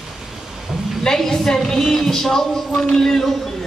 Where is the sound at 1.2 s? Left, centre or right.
Centre.